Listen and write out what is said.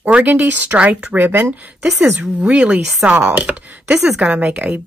Organdy striped ribbon. This is really soft. This is going to make a